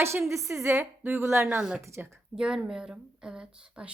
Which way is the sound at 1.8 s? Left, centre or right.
Right.